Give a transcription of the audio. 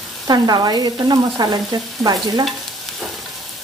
थंडावा येतो ना मसाल्यांच्या भाजीला.